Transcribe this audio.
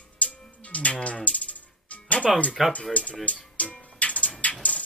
I hope I don't get copyright for this.